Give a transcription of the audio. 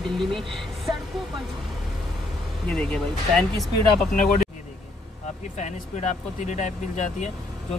दिल्ली में सड़कों पर। ये देखिए भाई, फ़ैन की स्पीड आप अपने को, ये देखिए आपकी फ़ैन स्पीड आपको 3 टाइप मिल जाती है, जो।